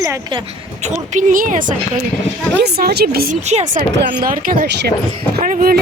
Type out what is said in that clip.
Alaka? Torpil niye yasaklanıyor? Niye sadece bizimki yasaklandı arkadaşlar? Hani böyle.